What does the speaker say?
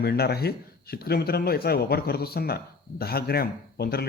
मिळणार आहे. शेतकरी मित्रांनो, याचा वापर करत असताना 10 ग्रॅम 15.